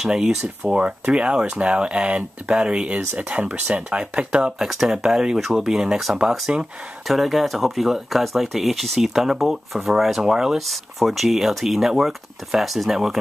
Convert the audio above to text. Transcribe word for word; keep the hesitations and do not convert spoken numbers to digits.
And I used it for three hours now, and the battery is at ten percent. I picked up extended battery, which will be in the next unboxing. Till then, guys, I hope you guys like the H T C ThunderBolt for Verizon Wireless four G L T E network, the fastest network in